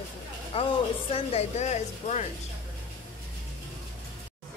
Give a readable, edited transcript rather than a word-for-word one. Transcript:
Oh, it's Sunday. Duh, it's brunch.